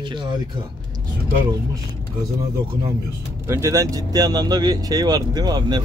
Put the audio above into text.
Harika. Süper olmuş. Gazına dokunamıyorsun. Önceden ciddi anlamda bir şey vardı değil mi abi?